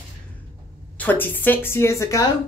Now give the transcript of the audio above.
26 years ago,